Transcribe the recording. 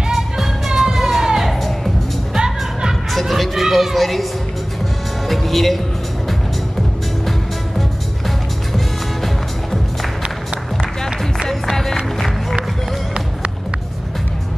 Set the victory pose, ladies. Thank you, Hide. Job 277.